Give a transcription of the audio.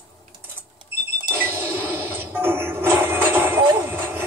Oh.